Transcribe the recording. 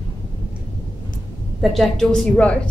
That Jack Dorsey wrote.